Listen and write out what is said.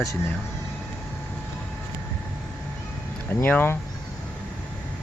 지네요. 안녕.